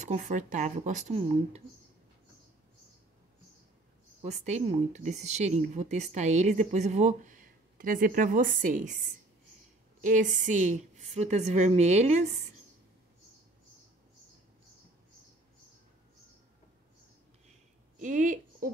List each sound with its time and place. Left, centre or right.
0.0 s speech: right
4.2 s speech: right
10.0 s speech: right
17.9 s a sound: right